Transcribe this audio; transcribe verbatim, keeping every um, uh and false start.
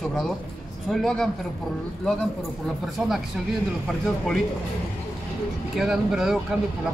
Obrador. Pues hoy lo hagan, pero por, lo hagan, pero por la persona, que se olviden de los partidos políticos y que hagan un verdadero cambio por la